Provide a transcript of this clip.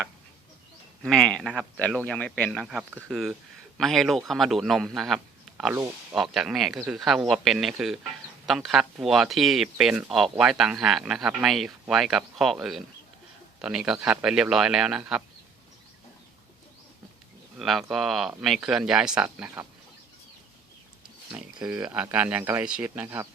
แม่นะครับ แต่ลูกยังไม่เป็นนะครับ ก็คือไม่ให้ลูกเข้ามาดูดนมนะครับ เอาลูกออกจากแม่ก็คือถ้าวัวเป็นเนี่ยคือต้องคัดวัวที่เป็นออกไว้ต่างหากนะครับ ไม่ไว้กับคอกอื่น ตอนนี้ก็คัดไปเรียบร้อยแล้วนะครับ แล้วก็ไม่เคลื่อนย้ายสัตว์นะครับ นี่คืออาการอย่างใกล้ชิดนะครับ